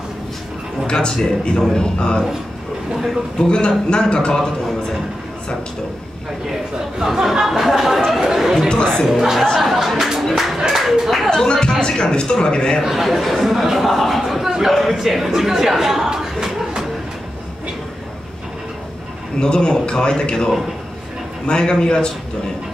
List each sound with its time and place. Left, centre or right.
0.8 s a man's voice: centre
3.3 s a man's voice: left
7.0 s speech: centre
10.8 s clapping: centre
11.2 s music: centre
11.8 s a man's voice: left
12.8 s speech: centre
14.2 s a sound: centre
14.8 s speech: centre
19.4 s a man's voice: centre